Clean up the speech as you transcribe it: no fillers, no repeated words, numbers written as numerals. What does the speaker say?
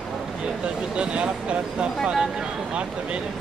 E ele tá ajudando ela porque ela tá parando de fumar também, né?